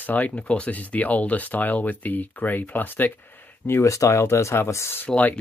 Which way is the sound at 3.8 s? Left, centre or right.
Left.